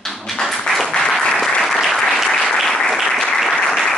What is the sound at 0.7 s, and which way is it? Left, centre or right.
Applause, centre.